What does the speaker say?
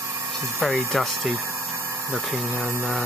She's very dusty looking, and